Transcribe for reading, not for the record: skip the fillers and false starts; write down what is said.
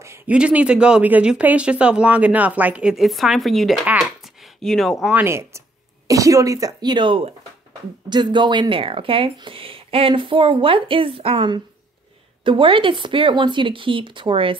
You just need to go because you've paced yourself long enough. Like, it's time for you to act, you know, on it. You don't need to, you know, just go in there. Okay. And for what is the word that Spirit wants you to keep, Taurus,